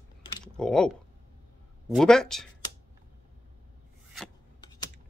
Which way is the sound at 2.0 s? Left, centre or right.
Centre.